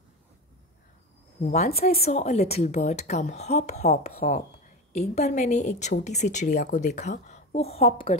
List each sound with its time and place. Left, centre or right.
1.4 s a woman's voice: left
1.8 s a woman's voice: left
2.0 s a woman's voice: left
4.2 s a woman's voice: left
4.9 s a woman's voice: left